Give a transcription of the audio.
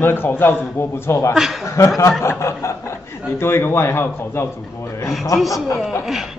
们的口罩主播不错吧？你多一个外号，口罩主播的。谢谢。